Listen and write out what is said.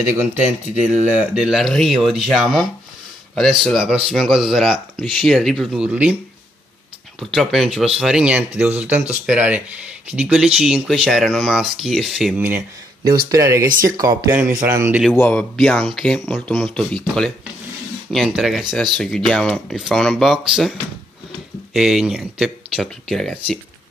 Siete contenti dell'arrivo, diciamo. Adesso la prossima cosa sarà riuscire a riprodurli. Purtroppo io non ci posso fare niente, devo soltanto sperare che di quelle 5 c'erano maschi e femmine. Devo sperare che si accoppiano e mi faranno delle uova bianche molto molto piccole. Niente ragazzi, adesso chiudiamo il fauna box e niente, ciao a tutti ragazzi.